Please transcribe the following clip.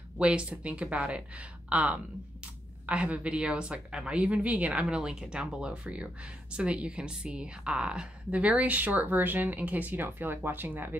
Ways to think about it. I have a video, it's like, am I even vegan? I'm gonna link it down below for you so that you can see the very short version in case you don't feel like watching that video.